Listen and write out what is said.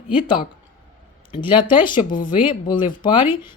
І так, для те, щоб ви були в парі.